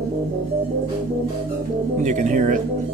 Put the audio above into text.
You can hear it.